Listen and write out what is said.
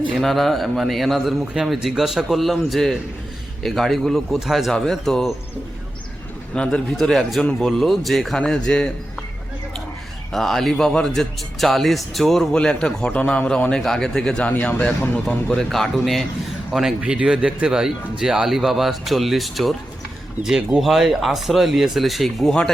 এনারা মানে এনাদের মুখে আমি জিজ্ঞাসা করলাম যে এই গাড়িগুলো কোথায় যাবে, তো এনাদের ভিতরে একজন বলল যে এখানে যে আলিবাবার যে 40 চোর বলে একটা ঘটনা আমরা অনেক আগে থেকে জানি, আমরা এখন নতুন করে কার্টুনে অনেক ভিডিও দেখতে পাই যে আলিবাবা 40 চোর যে গুহায় আশ্রয় নিয়েছিল, সেই গুহাটা।